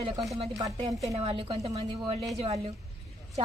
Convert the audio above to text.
కొంతమంది భర్త చనిపోయిన వాళ్ళు, కొంతమంది ఓల్డ్ ఏజ్ వాళ్ళు.